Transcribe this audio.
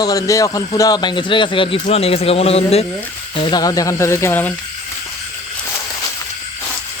করেন যে এখন পুরা ভেঙে ছিঁড়ে গেছে আর কি, পুরা নিয়ে গেছে মনে করেন যে। দেখান তাদের ক্যামেরাম্যান।